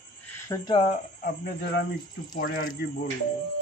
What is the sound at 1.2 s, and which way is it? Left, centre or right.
Speech, left.